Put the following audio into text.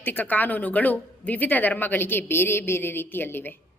ವೈಯಕ್ತಿಕ ಕಾನೂನುಗಳು ವಿವಿಧ ಧರ್ಮಗಳಿಗೆ ಬೇರೆ ಬೇರೆ ರೀತಿಯಲ್ಲಿವೆ.